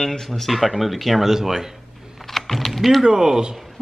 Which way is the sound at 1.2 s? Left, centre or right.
Centre.